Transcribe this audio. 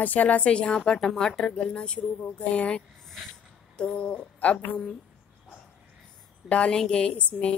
माशाल्लाह से यहाँ पर टमाटर गलना शुरू हो गए हैं। तो अब हम डालेंगे इसमें।